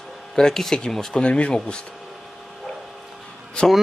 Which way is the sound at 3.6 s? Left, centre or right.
Left.